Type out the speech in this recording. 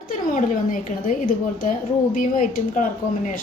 അടുത്തൊരു മോഡൽ വന്നേക്കുന്നത് ഇതുപോലത്തെ റൂബിയും വൈറ്റും കളർ കോമ്പിനേഷൻ.